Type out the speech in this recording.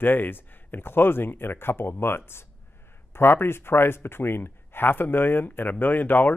days and closing in a couple of months. Properties priced between $500,000 and $1 million.